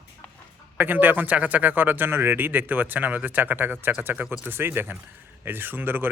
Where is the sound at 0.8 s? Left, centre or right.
Right.